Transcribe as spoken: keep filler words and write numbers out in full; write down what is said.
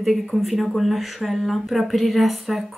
Vedete che confina con l'ascella, però per il resto, ecco.